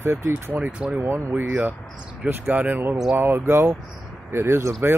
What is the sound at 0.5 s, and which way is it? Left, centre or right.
Speech, centre.